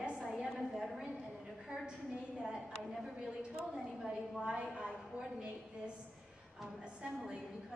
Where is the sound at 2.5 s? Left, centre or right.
Centre.